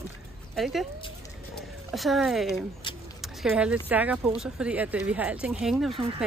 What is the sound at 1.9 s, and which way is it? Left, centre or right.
Speech, centre.